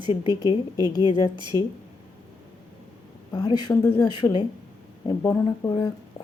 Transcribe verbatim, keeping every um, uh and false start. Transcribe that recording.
দিকে এগিয়ে যাচ্ছি। পাহাড়ের সৌন্দর্য আসলে বর্ণনা করা।